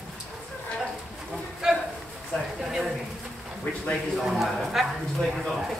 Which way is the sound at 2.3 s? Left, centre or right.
Centre.